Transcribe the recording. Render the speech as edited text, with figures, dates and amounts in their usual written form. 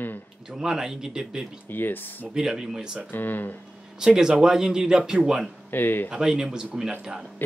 Nti omwana ayingidde baby mu 2023, kitegeeza wayingirira P1 aba ayina embuzi 15.